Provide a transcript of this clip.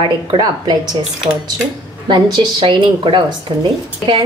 బాడీకి కూడా అప్లై చేసుకోవచ్చు. మంచి షైనింగ్ కూడా వస్తుంది.